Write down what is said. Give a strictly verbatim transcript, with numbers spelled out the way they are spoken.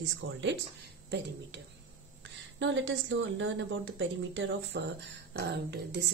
Is called its perimeter. Now let us learn about the perimeter of uh, uh, this.